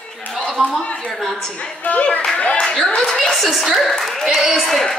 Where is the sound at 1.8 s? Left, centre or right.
Left.